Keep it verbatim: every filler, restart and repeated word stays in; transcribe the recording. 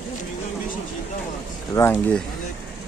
Rangi.